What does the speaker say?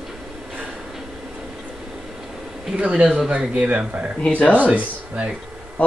He really does look like a gay vampire. He does. Like.